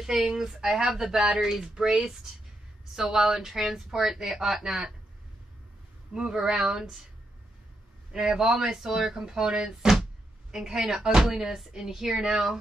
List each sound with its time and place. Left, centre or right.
0.0 s speech: centre
3.2 s speech: centre
6.1 s speech: centre
8.1 s speech: centre